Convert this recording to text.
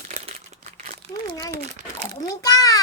난 곰이다.